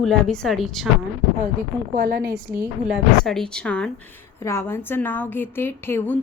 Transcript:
गुलाबी साडी छान, हळदी कुंकवाला नेसली गुलाबी साडी छान, रावांचं नाव घेते ठेवून.